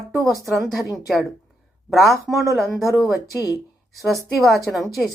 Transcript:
పట్టు వస్త్రం ధరించాడు. బ్రాహ్మణులందరూ వచ్చి స్వస్తివాచనం చేశారు.